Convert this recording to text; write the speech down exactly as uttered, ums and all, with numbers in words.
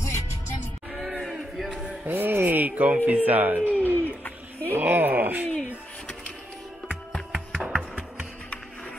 Hej kompisar! Oh.